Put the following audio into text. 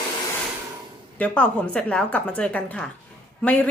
เดี๋ยวเป่าผมเสร็จแล้วกลับมาเจอกันค่ะ ไม่